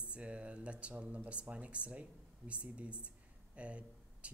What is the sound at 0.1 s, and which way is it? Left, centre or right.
Speech, right.